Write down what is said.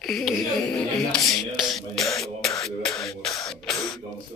Mañana lo vamos a celebrar como corresponde. Hoy vamos a hacer.